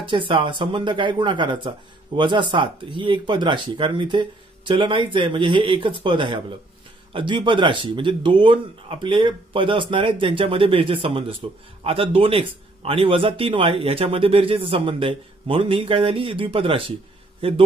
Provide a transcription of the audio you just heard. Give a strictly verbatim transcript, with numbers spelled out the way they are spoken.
सहा, संबंध काय गुणाकाराचा, वजा सात ही एक पद राशी, कारण इथे चल नाहीच आहे, म्हणजे हे एकच पद आहे आपलं. द्विपद राशी म्हणजे दोन आपले पद असणार आहेत ज्यांच्यामध्ये बेरजेचा संबंध असतो. आता दोन एक्स आणि वजा तीन वाय याच्यामध्ये बेरजेचा संबंध आहे, म्हणून ही काय झाली द्विपद राशी. हे दोन.